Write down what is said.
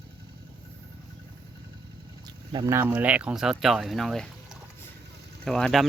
ดำนามื้อแรกของสาวจ่อยพี่น้องเอ้ย แต่ว่าดำ